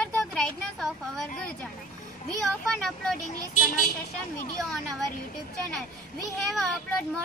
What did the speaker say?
The greatness of our Gurujana. We often upload English conversation video on our YouTube channel. We have uploaded more.